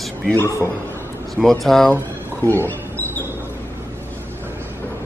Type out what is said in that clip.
It's beautiful. Small town, cool.